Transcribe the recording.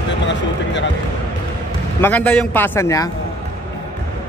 Yung mga shooting niya kanina. Maganda yung pasa niya.